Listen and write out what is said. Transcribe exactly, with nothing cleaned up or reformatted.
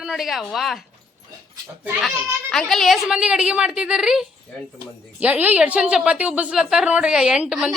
ನೋಡಿ ವಾ ಅಂಕಲ್, ಎಷ್ಟ್ ಮಂದಿಗೆ ಅಡಿಗೆ ಮಾಡ್ತಿದ್ರಿ? ಎಂಟು ಮಂದಿ. ಎಷ್ಟ್ ಚಂದ ಚಪಾತಿ ಉಬ್ಬಸ್ಲತ್ತಾರ ನೋಡ್ರಿ, ಎಂಟು ಮಂದಿ.